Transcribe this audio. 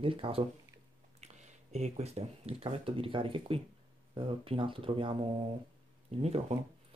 Del caso. E questo è il cavetto di ricarica è qui, più in alto troviamo il microfono.